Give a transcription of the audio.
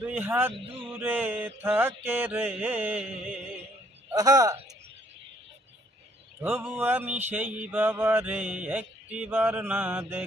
দুই হাত দূরে থাকে রে, আহা। তবু আমি সেই বাবারে একটিবার না।